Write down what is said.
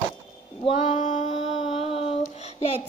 Wow. Let's